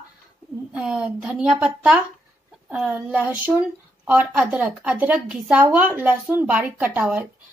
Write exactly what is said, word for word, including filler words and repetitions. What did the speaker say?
धनिया पत्ता, लहसुन और अदरक। अदरक घिसा हुआ, लहसुन बारीक कटा हुआ।